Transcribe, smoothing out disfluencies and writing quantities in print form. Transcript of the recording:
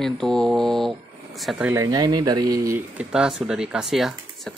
Untuk set relaynya ini dari kita sudah dikasih ya, set.